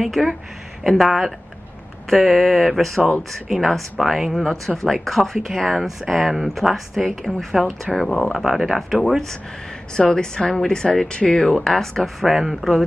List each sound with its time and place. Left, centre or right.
0.0 s speech: centre
8.5 s speech: centre
8.9 s speech: centre
9.9 s speech: centre
12.2 s speech: centre